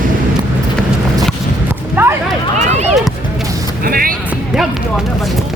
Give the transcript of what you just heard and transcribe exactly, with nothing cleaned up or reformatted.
เอาไหม เยี่ยม